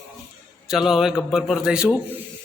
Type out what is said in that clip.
ચલો, હવે ગબ્બર પર જઈશું.